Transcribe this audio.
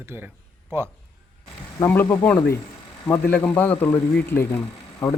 വരാം. പോവാ. നമ്മളിപ്പോൾ പോണതേ മതിലകം ഭാഗത്തുള്ളൊരു വീട്ടിലേക്കാണ്. അവിടെ.